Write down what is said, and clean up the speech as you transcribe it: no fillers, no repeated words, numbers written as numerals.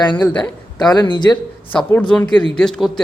Angle দেয়, তাহলে নিজের সাপোর্ট জোনকে রিটেস্ট করতে।